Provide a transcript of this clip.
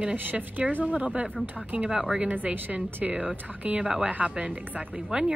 I'm going to shift gears a little bit from talking about organization to talking about what happened exactly 1 year